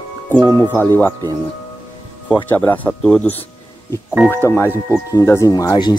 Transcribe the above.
Como valeu a pena. Forte abraço a todos e curta mais um pouquinho das imagens.